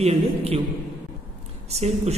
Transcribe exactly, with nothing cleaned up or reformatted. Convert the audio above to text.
And Q. Same question.